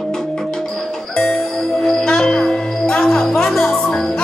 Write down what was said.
A'a, a'a, ba na so.